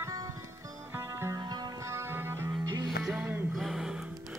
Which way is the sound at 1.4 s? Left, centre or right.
Right.